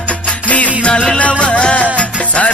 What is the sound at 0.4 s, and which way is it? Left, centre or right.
Music, left.